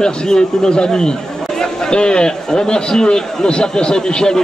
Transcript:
Remercier tous nos amis et remercier le Cercle Saint-Michel.